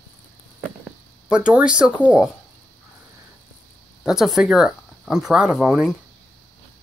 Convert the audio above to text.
But Dory's still cool. That's a figure I'm proud of owning.